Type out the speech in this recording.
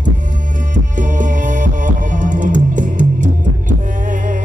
ขอบคุณ แฟ